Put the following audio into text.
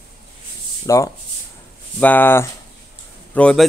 Đó. Và rồi bây